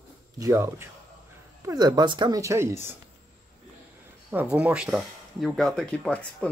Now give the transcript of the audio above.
De áudio. Pois é, basicamente é isso. Ah, vou mostrar. E o gato aqui participando.